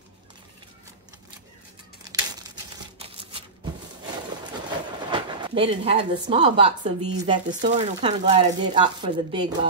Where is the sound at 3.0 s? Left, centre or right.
Centre.